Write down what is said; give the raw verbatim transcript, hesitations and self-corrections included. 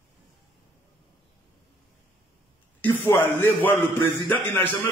Il faut aller voir le président. Il n'a jamais